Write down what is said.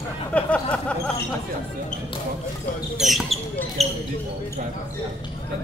Because you, let's say I sell the truck, you guys will live or drive a car.